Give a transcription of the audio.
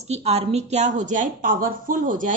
उसकी आर्मी क्या हो जाए, पावरफुल हो जाए।